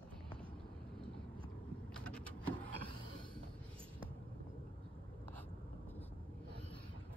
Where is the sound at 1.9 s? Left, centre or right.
Centre.